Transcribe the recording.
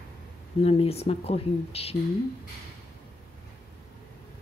Na mesma correntinha.